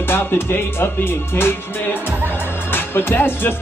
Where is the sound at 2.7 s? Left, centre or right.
Left.